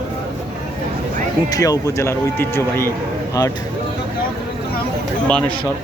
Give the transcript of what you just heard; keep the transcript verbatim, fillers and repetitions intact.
পুঠিয়া উপজেলার ঐতিহ্যবাহী হাট বানেশ্বর।